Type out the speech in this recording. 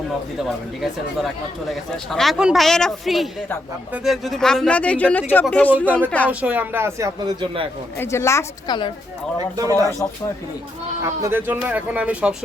Knock দিতে পারবেন, ঠিক আছে? রোজার এক মাস চলে গেছে, সারা এখন ভাইয়ারা free। দিতেই থাকবো আমরা। আপনাদের যদি বলেন রাত 3টার আপনাদের জন্য দিকে কথা 24 ঘন্টা। বলতে হবে, তাও সই আমরা আছি আপনাদের জন্য এখন। এই যে লাস্ট কালার। আবার আমার ছোট ভাই সবসময় ফ্রি। আপনাদের জন্য এখন আমি সব।